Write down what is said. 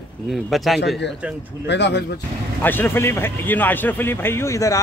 बचाएंगे। पैदा। अशरफ अली भाई, अशरफ अली भाई इधर।